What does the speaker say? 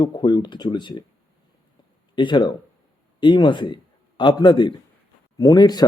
হয়ে উঠতে চলেছে। এছাড়াও এই মাসে আপনাদের মনের।